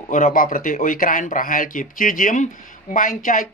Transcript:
របស់ប្រទេសអ៊ុយក្រែនប្រហែលជាព្យាយាមបែងចែក។